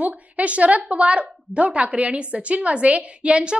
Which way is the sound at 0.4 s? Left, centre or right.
Right.